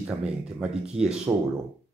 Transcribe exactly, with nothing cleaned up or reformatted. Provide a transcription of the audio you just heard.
Ma di chi è solo.